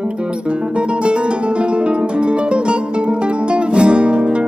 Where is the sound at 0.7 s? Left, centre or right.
Right.